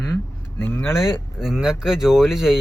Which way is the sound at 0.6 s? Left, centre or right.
Left.